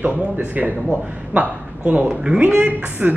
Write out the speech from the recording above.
と思うんですけれども、このルミネ X。